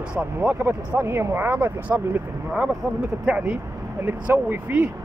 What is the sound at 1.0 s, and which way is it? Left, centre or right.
Speech, right.